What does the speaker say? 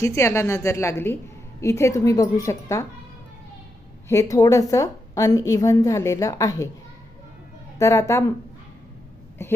हीच याला नजर लागली. इथे तुम्ही बघू शकता, हे थोडंसं अनइव्हन झालेलं आहे. तर आता हे.